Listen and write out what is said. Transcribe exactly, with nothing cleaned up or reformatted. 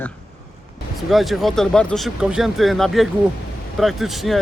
Słuchajcie, hotel bardzo szybko wzięty, na biegu praktycznie.